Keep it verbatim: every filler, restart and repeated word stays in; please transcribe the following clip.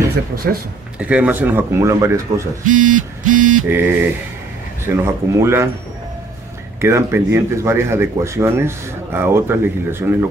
Ese proceso. Es que además se nos acumulan varias cosas. Eh, se nos acumulan, quedan pendientes varias adecuaciones a otras legislaciones locales.